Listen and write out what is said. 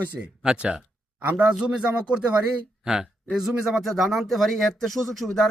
হয়েছে। আচ্ছা। আমরা জমি জমা করতে পারি, হ্যাঁ, এই জমি জমাতে ধান আনতে পারি, এর সুযোগ সুবিধা।